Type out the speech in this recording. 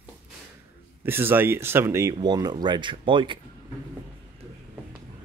This is a 71 reg bike.